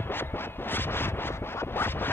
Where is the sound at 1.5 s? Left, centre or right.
Left.